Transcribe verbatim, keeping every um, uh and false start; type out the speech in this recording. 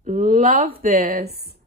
Love this.